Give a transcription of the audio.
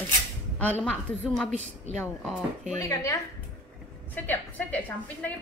Alamak, tu zoom habis. Yau. Oh, okey. Boleh kan ya? Saya tidak campin lagi.